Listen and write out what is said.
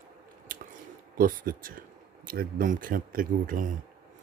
কচকচে, একদম ক্ষেত থেকে উঠানো।